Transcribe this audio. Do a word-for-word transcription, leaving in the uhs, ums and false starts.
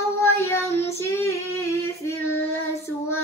ويمشي في الأسواق.